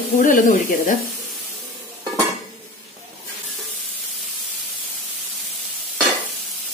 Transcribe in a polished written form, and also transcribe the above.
കൂടുതലൊന്നും ഒഴിക്കരുത്.